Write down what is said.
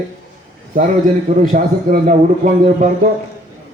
ಸಾರ್ವಜನಿಕರು ಶಾಸಕರನ್ನ ಹುಡುಕುವಂಗಿರಬಾರ್ದು.